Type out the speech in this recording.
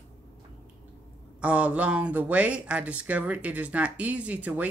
Along the way, I discovered it is not easy to wait.